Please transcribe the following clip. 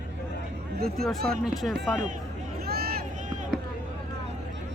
দ্বিতীয় শট নিচ্ছে ফারুক।